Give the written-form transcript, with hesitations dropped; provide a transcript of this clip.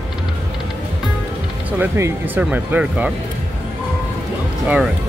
So let me insert my player card. All right.